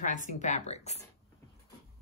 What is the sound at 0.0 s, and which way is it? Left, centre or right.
Speech, left.